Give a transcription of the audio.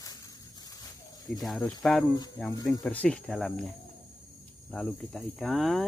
Tidak harus baru, yang penting bersih dalamnya. Lalu kita ikat.